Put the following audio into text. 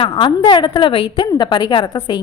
அந்த இடத்துல வைத்து இந்த பரிகாரத்தை செய்யுங்க.